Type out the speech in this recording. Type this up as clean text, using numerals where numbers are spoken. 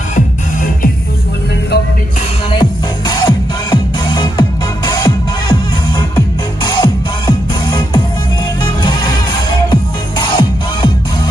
(no speech)